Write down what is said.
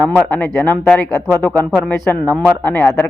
Number અને જન્મ તારીખ અથવા તો કન્ફર્મેશન નંબર અને આધાર.